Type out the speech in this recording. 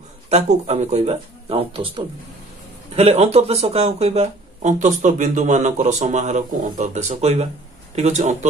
ତାକୁ ଆମେ କହିବା ଅନ୍ତସ୍ଥ। ହେଲେ ଅନ୍ତର୍ଦେଶ କାହାକୁ କହିବା? ଅନ୍ତସ୍ଥ ବିନ୍ଦୁ ମାନଙ୍କର ସମାହାରକୁ ଅନ୍ତର୍ଦେଶ କହିବା। ଠିକ ଅଛି।